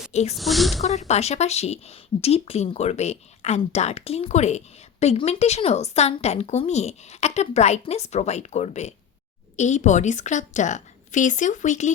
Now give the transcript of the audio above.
Exfoliate করার পাশাপাশি deep clean করবে and dirt clean করে পিগমেন্টেশনও সানট্যান কমিয়ে একটা ব্রাইটনেস প্রোভাইড করবে। এই বডি স্ক্রাবটা ফেসেও উইকলি।